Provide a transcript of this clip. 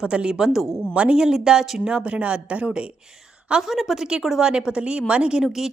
ನೆಪದಲ್ಲಿ ಬಂದು ಮನೆಯಲ್ಲಿದ್ದ ಚಿನ್ನಾಭರಣ ದರೋಡೆ. ಆಹ್ವಾನ ಪತ್ರಿಕೆ ಕೊಡುವ ನೆಪದಲ್ಲಿ ಮನೆಗೆ ನುಗ್ಗಿ.